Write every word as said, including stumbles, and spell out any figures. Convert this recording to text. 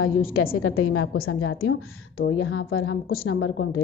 Use कैसे करते हैं मैं आपको समझाती हूँ। तो यहाँ पर हम कुछ नंबर को हम।